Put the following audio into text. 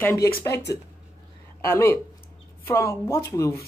Can be expected. I mean, from what we've